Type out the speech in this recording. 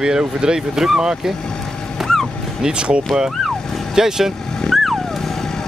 Weer overdreven druk maken. Niet schoppen. Jason.